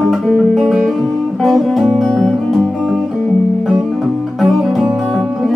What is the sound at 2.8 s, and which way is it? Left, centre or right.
Music, centre.